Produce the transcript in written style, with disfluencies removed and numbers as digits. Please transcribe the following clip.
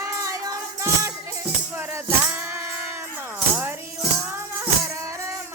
Omkareshwar Dham, Hari Om Har Har.